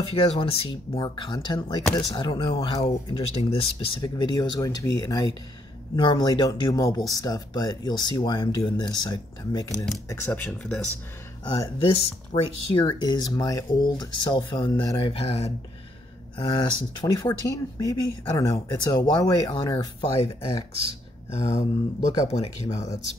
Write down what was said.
If you guys want to see more content like this, I don't know how interesting this specific video is going to be, and I normally don't do mobile stuff, but you'll see why I'm doing this. I'm making an exception for this. This right here is my old cell phone that I've had since 2014, maybe? I don't know. It's a Huawei Honor 5X. Look up when it came out. That's